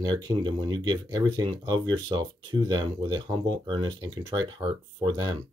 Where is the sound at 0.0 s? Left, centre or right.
Centre.